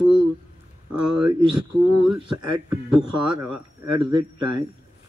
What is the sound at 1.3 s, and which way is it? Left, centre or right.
Speech, centre.